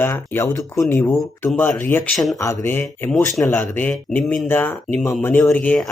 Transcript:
ಯಾವುದಕ್ಕೂ ನೀವು ತುಂಬಾ ರಿಯಾಕ್ಷನ್ ಆಗದೆ, ಎಮೋಷನಲ್ ಆಗದೆ, ನಿಮ್ಮಿಂದ ನಿಮ್ಮ ಮನೆಯವರಿಗೆ.